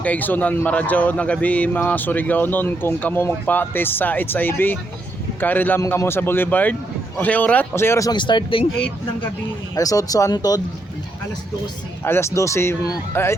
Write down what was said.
Kaigsunan, maradyaw na gabi, mga Surigaonon, kung kamo magpa-test sa HIV, kari lang kamo sa Boulevard. O sa oras? O sa oras mag-starting? 8 ng gabi. Alas 8 antod. Alas 12. Alas 12, ay,